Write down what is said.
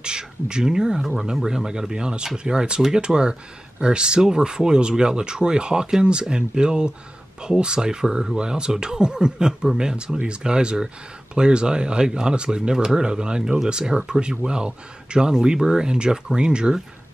Jr. I don't remember him, I got to be honest with you. All right, so we get to our silver foils. We got LaTroy Hawkins and Bill Pulsipher, who I also don't remember. Man, some of these guys are players I honestly have never heard of, and I know this era pretty well. John Lieber and Jeff Granger.